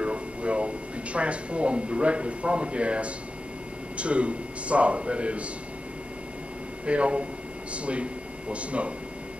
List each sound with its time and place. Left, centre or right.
0.0 s a sound: right
1.1 s a man's voice: right
6.9 s a man's voice: right